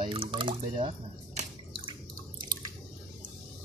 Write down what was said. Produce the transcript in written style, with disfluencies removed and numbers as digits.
BDS nè.